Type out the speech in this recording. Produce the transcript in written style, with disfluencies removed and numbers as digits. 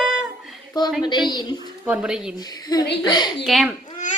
ป้อนบ่ได้ยิน ป้อนบ่ได้ยิน แก้ม